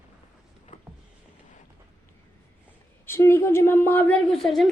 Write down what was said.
Şimdi ilk önce ben mavileri göstereceğim.